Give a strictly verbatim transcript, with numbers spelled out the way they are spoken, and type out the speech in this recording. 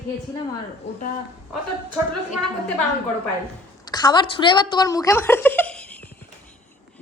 খেয়েছিলাম আর ওটা অত ছোট লোক মানা করতে বারণ করো পায়েল। খাবার ছুঁড়ে এবার তোমার মুখে মারবে।